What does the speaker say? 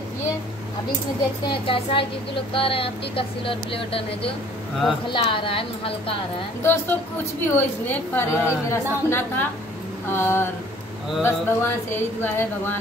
ये अभी इसमें देखते हैं कैसा है, क्योंकि लोग कह रहे हैं आपकी का silver play button है जो खोखला आ रहा है, हल्का आ रहा है। दोस्तों कुछ भी हो इसमें, पर यही मेरा सपना था और बस भगवान से यही दुआ है, भगवान।